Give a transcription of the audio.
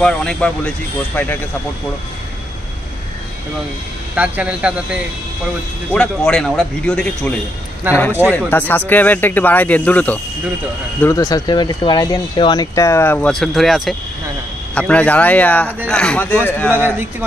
অনেকবার বলেছি ghost ফাইটারকে support করো, এবং তার চ্যানেলটা যাতে পরবর্তীতে ওরা করে না, ওরা ভিডিও দেখে চলে যায়। না, অবশ্যই করে না। তার সাবস্ক্রাইবারটা একটু বাড়াই দিন দ্রুত, দ্রুত, হ্যাঁ। দ্রুত সাবস্ক্রাইবারটা একটু বাড়াই দিন, সে অনেকটা বছর ধরে আছে। হ্যাঁ। আপনারা যারাই আমাদের দিক থেকে।